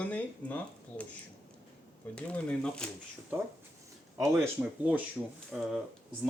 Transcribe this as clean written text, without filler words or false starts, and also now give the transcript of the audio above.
На площу. Поділений на площу, так? Але ж ми площу.